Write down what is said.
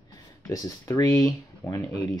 This is 3, 180.